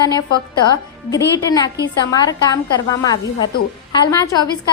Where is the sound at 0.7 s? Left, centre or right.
Centre.